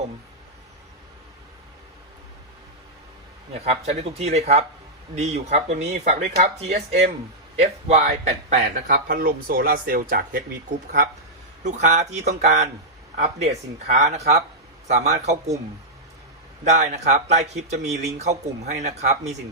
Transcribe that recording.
ม เนี่ยครับใช้ได้ทุกที่เลยครับ ดีอยู่ครับตัวนี้ฝากด้วยครับ TSM FY88 นะครับ พัดลมโซลาร์เซลล์จาก HV Group ครับ ลูกค้าที่ต้องการอัปเดตสินค้านะครับ สามารถเข้ากลุ่ม ได้นะครับ ใต้คลิปจะมีลิงก์เข้ากลุ่มให้นะครับ มีสิน